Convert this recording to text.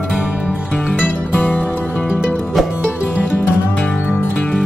(no speech)